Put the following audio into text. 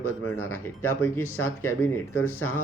पद मिळणार आहे. त्यापैकी 7 कॅबिनेट तर 6.